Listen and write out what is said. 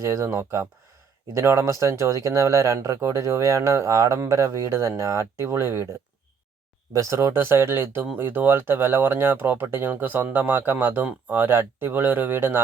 ചെയ്ത് നോക്കാം. ഇതിനുടമസ്ഥൻ ചോദിക്കുന്ന വില 2.5 കോടി രൂപയാണ്. ആഡംബര വീട് തന്നെ, അടിപൊളി വീട്. ബസ് റൂട്ട് സൈഡിൽ ഇതുപോലത്തെ വില കുറഞ്ഞ പ്രോപ്പർട്ടി നിങ്ങൾക്ക് സ്വന്തമാക്കാം. അതും ഒരു അടിപൊളി ഒരു വീട്.